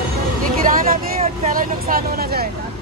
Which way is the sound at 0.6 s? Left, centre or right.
Right.